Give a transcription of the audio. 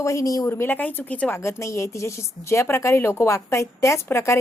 वहिनी, उर्मिला काही चुकीचं वागत नाहीये. तिच्याशी ज्या प्रकारे लोक वागतायत त्याच प्रकारे.